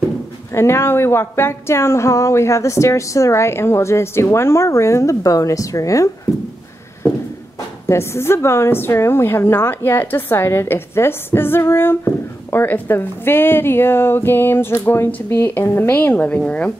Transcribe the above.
And now we walk back down the hall. We have the stairs to the right, and we'll just do one more room, the bonus room. This is the bonus room. We have not yet decided if this is the room or if the video games are going to be in the main living room.